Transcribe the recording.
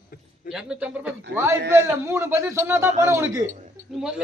250 ரூபாய். வாய்ப்பே இல்ல. 3 பதில் சொன்னா தான் பணம் உனக்கு. நீ முதல்ல.